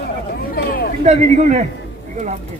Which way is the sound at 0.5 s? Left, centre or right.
Left.